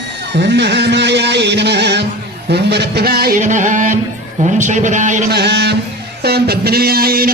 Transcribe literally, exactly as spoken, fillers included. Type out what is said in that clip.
ఓం మహామాయాయ నమః. ఓం వరప్రదాయ నమః. ఓం శ్రీపదాయ నమః. ఓం పద్మిన్యాయ.